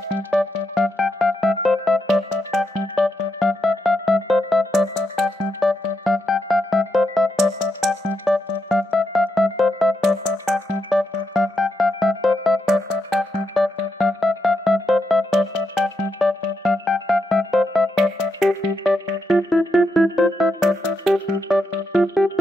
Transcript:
(no speech)